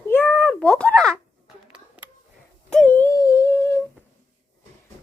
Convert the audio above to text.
야, 먹어라! 띵.